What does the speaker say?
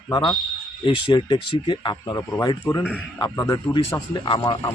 আপনারা এই শেয়ার ট্যাক্সিকে আপনারা প্রোভাইড করেন। আপনাদের ট্যুরিস্ট আসলে।